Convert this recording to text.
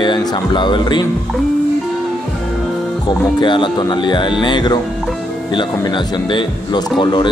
Queda ensamblado el rin, cómo queda la tonalidad del negro y la combinación de los colores.